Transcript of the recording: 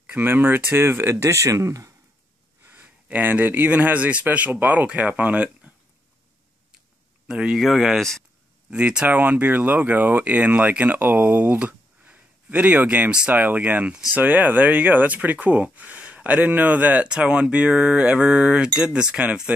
Commemorative edition. And it even has a special bottle cap on it. There you go, guys. The Taiwan Beer logo in like an old video game style again. So yeah, there you go. That's pretty cool. I didn't know that Taiwan Beer ever did this kind of thing.